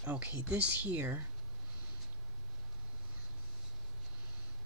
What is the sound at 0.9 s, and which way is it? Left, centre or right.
Speech, right.